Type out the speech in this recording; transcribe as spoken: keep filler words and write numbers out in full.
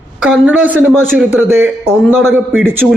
Kannada cinema ചരിത്രത്തെ ഒന്നടങ്കം പിടിച്ചു.